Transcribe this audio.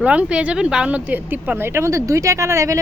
Long পেয়ে যাবেন 52-53। এটার মধ্যে দুইটা কালার অ্যাভেলেবল।